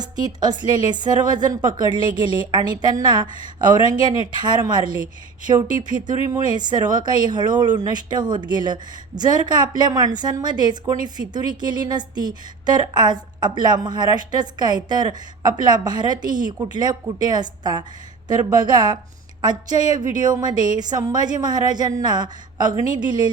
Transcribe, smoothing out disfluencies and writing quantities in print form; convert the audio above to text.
उपस्थित असलेले सर्वजण पकडले गेले आणि त्यांना औरंग्याने ठार मारले. शेवटी फितुरीमुळे सर्व काही हळूहळू नष्ट होत गेलं. जर का आपल्या माणसांमध्येच कोणी फितुरी केली नसती तर आज आपला महाराष्ट्रच काय तर आपला भारतही कुठल्या कुठे असता. तर बघा, आजच्या या व्हिडिओमध्ये संभाजी महाराजांना अग्नी दिलेली.